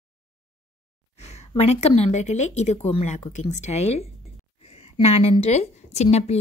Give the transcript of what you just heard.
வணக்கம் நண்பர்களே, இது கோமலா குக்கிங் ஸ்டைல். நான் இன்று சின்ன பிள்ளை.